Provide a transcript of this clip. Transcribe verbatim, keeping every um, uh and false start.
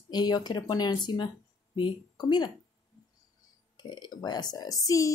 Y yo quiero poner encima mi comida. Ok, voy a hacer así.